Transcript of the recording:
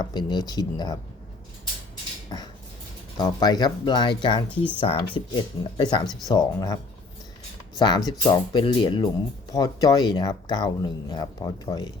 เป็นเนื้อชินนะครับ ต่อไปครับรายการที่ 31ไอ้32นะครับ32เป็นเหรียญหลุมพ่อจ้อยนะครับ91นะครับพ่อจ้อย